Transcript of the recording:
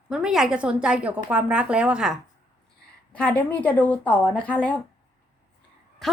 มันไม่อยากจะสนใจเกี่ยวกับความรักแล้วอะค่ะ ค่ะเดี๋ยวมี่จะดูต่อนะคะแล้ว